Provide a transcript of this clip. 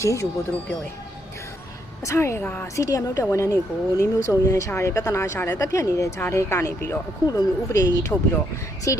ရေးယူဖို့သူတို့ပြောတယ်။အစတွေက CDM လုပ်တဲ့ဝန်ထမ်းတွေကိုနည်းမျိုးစုံရန်ရှာတယ်ပြဿနာရှာတယ်သတ်ဖြတ်နေတဲ့ကြားထဲကနေပြီးတော့အခုလိုမျိုးဥပဒေကြီးထုတ်ပြီးတော့